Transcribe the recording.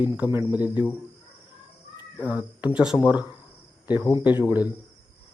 Pin कमेंटमध्ये देऊ. तुमच्यासमोर ते होम पेज उघडेल.